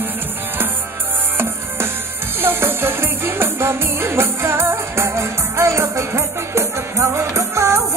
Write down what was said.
น้องเป็นสตรีที่มันบ่มีหมดสาแต่ไอ้เอาไปแทนไปเทียบกับเขาเขาเป้า